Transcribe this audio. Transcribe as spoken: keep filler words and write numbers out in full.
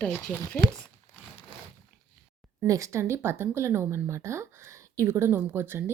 Try చేయండి friends. Next అండి పతంగుల నోము అనమాట. ఇవి కూడా నోముకోవచ్చండి.